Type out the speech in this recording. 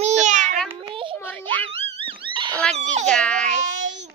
Sekarang umurnya lagi guys.